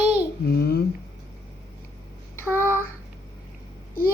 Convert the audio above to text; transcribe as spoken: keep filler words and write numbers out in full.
อืม ทอ